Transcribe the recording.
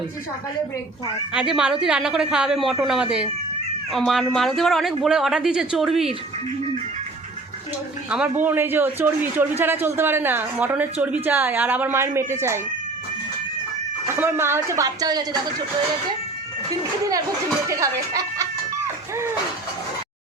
সকালে ব্রেকফাস্ট। আজ মালতী রান্না করে খাওয়াবে মটন আমাদের। মালতী আবার অনেক বলে অর্ডার দিয়েছে চর্বির। আমার বোন এই যে চর্বি, চর্বি ছাড়া চলতে পারে না, মটনের চর্বি চাই, আর আমার মায়ের মেটে চাই। আমার মা হচ্ছে বাচ্চা হয়ে গেছে, দেখো ছোট হয়ে গেছে, দিনকে দিন এখন হচ্ছে মেটে খাবে।